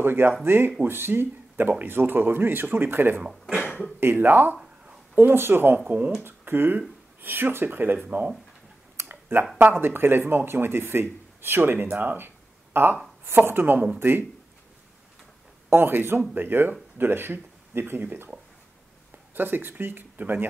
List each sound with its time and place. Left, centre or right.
0.0 s speech: right
3.2 s speech: centre
4.0 s speech: right
5.9 s speech: right
6.2 s speech: right
8.9 s a sound: right
9.6 s a woman's voice: right
15.7 s speech: right
19.3 s speech: right